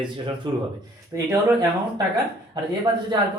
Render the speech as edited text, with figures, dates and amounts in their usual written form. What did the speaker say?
Registration শুরু হবে। তো এটা হলো অ্যামাউন্ট টাকা। আর এ বাদে যদি আর